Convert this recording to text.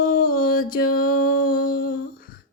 జో.